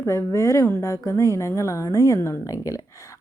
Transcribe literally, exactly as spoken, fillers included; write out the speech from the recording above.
വെവ്വേറെ ഉണ്ടാക്കുന്ന ഇനങ്ങളാണ് എന്നുണ്ടെങ്കിൽ.